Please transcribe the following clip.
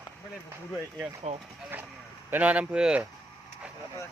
ไม่เล่นกับกูด้วยเองเขา ไปนอนอำเภอ